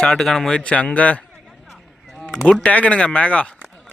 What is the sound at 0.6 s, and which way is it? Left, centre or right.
Speech, left.